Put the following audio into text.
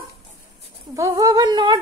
বাবু আবার নট.